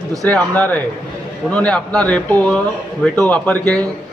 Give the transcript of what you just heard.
दूसरे आमदार है, उन्होंने अपना रेपो वेटो वापर के।